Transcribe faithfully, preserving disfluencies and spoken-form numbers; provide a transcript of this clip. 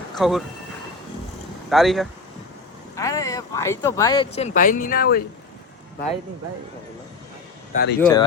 ખબર તારી છે? અરે ભાઈ તો ભાઈ જ છે ને, ભાઈ ની ના હોય, ભાઈ ની ભાઈ. તારી જ છે.